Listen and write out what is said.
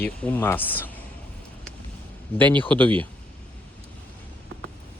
І у нас денні ходові.